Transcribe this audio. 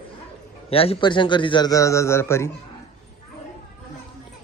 हे अशी परेशान करते जरा जरा जरा जरा परी.